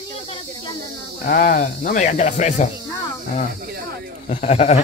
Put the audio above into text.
Ah, no me digan que la fresa. No. Ah.